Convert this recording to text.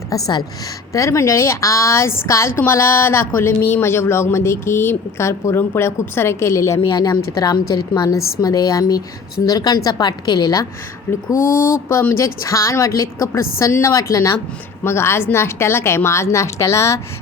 असाल. तर मंडळी, आज काल तुम्हाला दाखवलं मी माझ्या व्लॉगमध्ये की काल पुरणपोळ्या खूप साऱ्या केलेल्या मी आणि आमच्या तर रामचरित मानसमध्ये आम्ही सुंदरकांडचा पाठ केलेला आणि खूप म्हणजे छान वाटलं, इतकं प्रसन्न वाटलं ना. मग आज नाश्त्याला काय, मग आज नाश्त्याला.